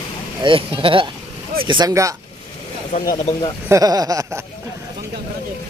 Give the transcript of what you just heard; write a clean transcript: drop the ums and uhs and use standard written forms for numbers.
Ay, Kisangga. Kasangga, nabangga.